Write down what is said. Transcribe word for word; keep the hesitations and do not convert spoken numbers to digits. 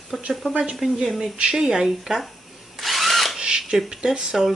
Potrzebować będziemy trzy jajka, szczyptę soli.